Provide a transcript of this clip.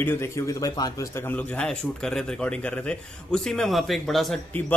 Video देखी होगी तो भाई 5 बजे तक हम लोग जो है शूट कर रहे थे, रिकॉर्डिंग कर रहे थे। उसी में वहाँ पे एक बड़ा सा टिब्बा।